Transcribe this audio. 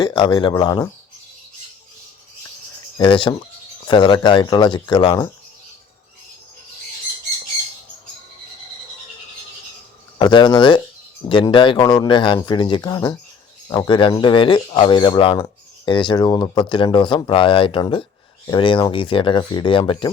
Available ആണ്. ഏകദേശം ഫെദറൊക്കെ ആയിട്ടുള്ള ചിക്കുകളാണ്. അടുത്ത വരുന്നത് ജെൻഡായി കോണൂറിന്റെ ഹാൻഡ് ഫീഡിങ് ചിക്കാണ്. നമുക്ക് 2 പേര് അവൈലബിൾ ആണ്. ഏകദേശം ഒരു 32 ദിവസം പ്രായമായിട്ടുണ്ട്. ഇവരെയും നമുക്ക് ഈസി ആയിട്ടൊക്കെ ഫീഡ് ചെയ്യാൻ പറ്റും.